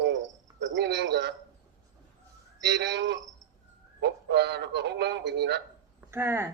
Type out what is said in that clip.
แต่มีหนึ่งกับ 41 6แล้วก็61ไปนี่ละ ค่ะ